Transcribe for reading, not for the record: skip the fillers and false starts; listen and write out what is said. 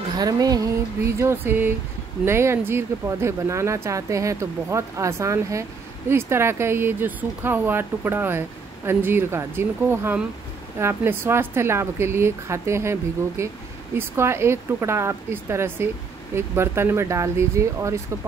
घर में ही बीजों से नए अंजीर के पौधे बनाना चाहते हैं तो बहुत आसान है। इस तरह का ये जो सूखा हुआ टुकड़ा है अंजीर का, जिनको हम अपने स्वास्थ्य लाभ के लिए खाते हैं भिगो के, इसका एक टुकड़ा आप इस तरह से एक बर्तन में डाल दीजिए और इसको।